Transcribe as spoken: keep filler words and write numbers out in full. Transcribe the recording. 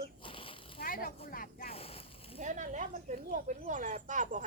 ใช้ดอกกุหลาบเจ้า แค่นั้นแหล้วมันเป็นม่วงเป็นม่วงแหละป้าบอก